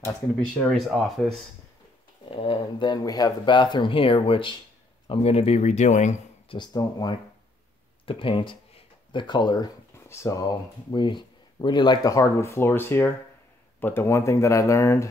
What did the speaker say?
That's going to be Sherry's office. And then we have the bathroom here, which I'm going to be redoing. Just don't like the paint, the color. So we really like the hardwood floors here. But the one thing that I learned